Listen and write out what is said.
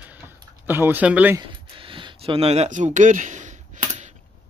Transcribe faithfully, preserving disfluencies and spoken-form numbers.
The whole assembly, so I know that's all good.